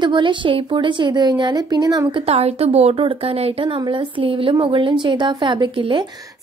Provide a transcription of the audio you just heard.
ഇതുപോലെ ഷേപ്പ് കൂടെ ചെയ്ത് കഴിഞ്ഞാൽ പിന്നെ നമുക്ക് താഴത്ത് ബോർഡർ കൊടുക്കാനായിട്ട് നമ്മൾ സ്ലീവിലും മുകളിലും ചെയ്ത ആ ഫാബ്രിക്കില്ലേ,